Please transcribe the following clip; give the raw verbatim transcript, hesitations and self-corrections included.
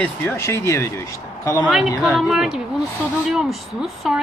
Kesiyor, şey diye veriyor işte. Kalamar Aynı diye verdiği bu. kalamar gibi bunu sodalıyormuşsunuz. Sonra